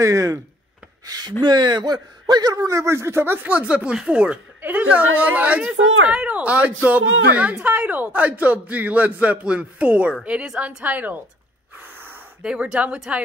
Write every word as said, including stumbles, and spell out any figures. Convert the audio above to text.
Man, man, what? Why you gotta ruin everybody's good time? That's Led Zeppelin four. It is From now on, I It is untitled. I dubbed the untitled. I dubbed the Led Zeppelin four. It is untitled. They were done with titles.